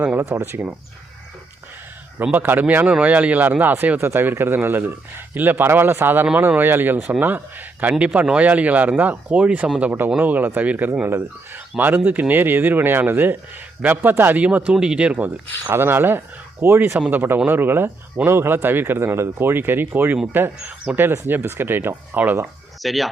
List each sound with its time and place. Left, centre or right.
0.2 s speech: right
2.3 s speech: right
11.0 s speech: right
14.4 s speech: right
15.7 s speech: right
16.6 s speech: right
17.1 s speech: right
20.6 s speech: right
21.2 s speech: right
22.8 s speech: centre